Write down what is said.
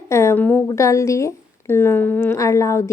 মুগ ডাল দিয়ে আর লাউ দিয়ে।